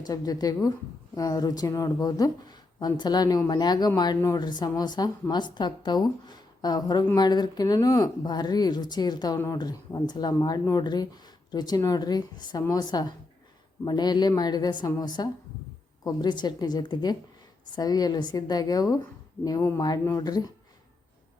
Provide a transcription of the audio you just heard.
Ketchup ಜೊತೆಗೂ ರುಚಿ ನೋಡ್ಬೋದು. ಒಂದು ಸಲ ನೀವು ಮನ್ಯಾಗ ಮಾಡಿ ನೋಡಿರಿ, ಸಮೋಸ ಮಸ್ತ್ ಆಗ್ತಾವೆ. ಹೊರಗೆ ಮಾಡಿದ್ರಕ್ಕಿಂತನೂ ಭಾರಿ ರುಚಿ ಇರ್ತಾವೆ ನೋಡಿರಿ. ಒಂದು ಸಲ ಮಾಡಿ ನೋಡಿರಿ, ರುಚಿ ನೋಡಿರಿ. ಸಮೋಸ ಮನೆಯಲ್ಲೇ ಮಾಡಿದ ಸಮೋಸ ಕೊಬ್ಬರಿ ಚಟ್ನಿ ಜೊತೆಗೆ ಸವಿಯಲು ಸಿದ್ಧಾಗ್ಯಾವು. ನೀವು ಮಾಡಿ ನೋಡಿರಿ.